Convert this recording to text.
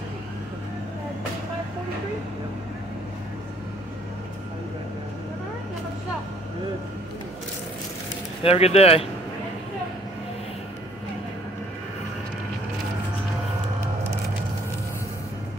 At 2543? Yep. All right, how about yourself? Good. Have a good day.